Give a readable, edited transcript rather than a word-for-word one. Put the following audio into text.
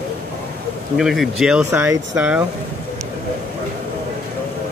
I'm gonna do jail side style.